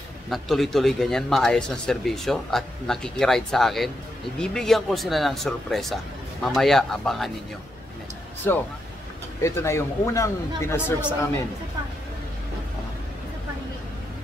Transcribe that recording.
Nagtuloy-tuloy ganyan, maayos ang serbisyo at nakikiride sa akin, ibibigyan ko sila ng sorpresa. Mamaya, abangan ninyo. So, ito na yung unang pinaserve sa amin. Isa pa. Isa pa.